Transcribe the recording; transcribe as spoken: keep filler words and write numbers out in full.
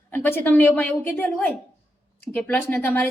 અને પછી તમને એમાં એવું કીધેલું હોય કે પ્લસને તમારે.